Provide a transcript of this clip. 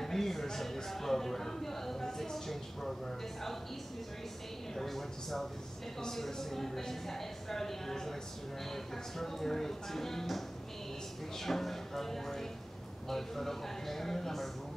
Pioneers of this program, of this exchange program, De Southeast Missouri State University. that we went to Southeast Missouri State University. It was an extraordinary, extraordinary activity. In this picture, I'm with my fellow companion and my roommate.